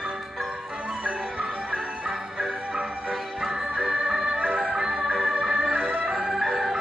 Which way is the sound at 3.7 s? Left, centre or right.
Right.